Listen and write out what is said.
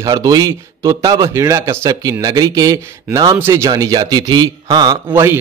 हरदोई तो तब हिरण्यकश्यप की नगरी के नाम से जानी जाती थी। हाँ, वही।